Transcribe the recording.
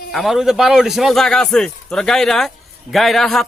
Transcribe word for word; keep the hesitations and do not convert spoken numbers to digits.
আমার ওই যে বারো ডিসিমাল জায়গা আছে, তোরা গাইরা গাইরার হাত।